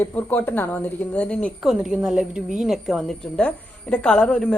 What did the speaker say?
Jaipur cotton ആണ് വന്നിരിക്കുന്നത്. അതിന്റെ നെക്ക് വന്നിരിക്കുന്നത് നല്ല ഒരു വി നെക്ക് വന്നിട്ടുണ്ട്. ഇതിന്റെ കളർ ഒരു